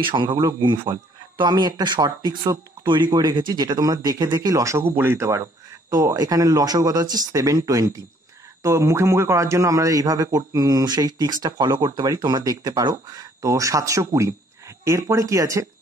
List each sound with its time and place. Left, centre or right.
0.0 s a man's voice: right
0.4 s a man's voice: right
1.4 s speech: right
4.8 s speech: right
5.9 s speech: right